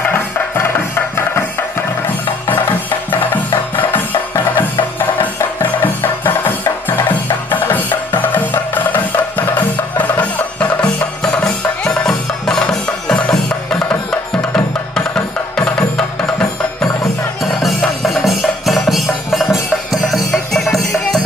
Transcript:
(no speech)